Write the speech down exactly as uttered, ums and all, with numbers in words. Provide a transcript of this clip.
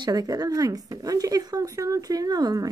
Aşağıdakilerden hangisidir? Önce f fonksiyonunun türevini alalım.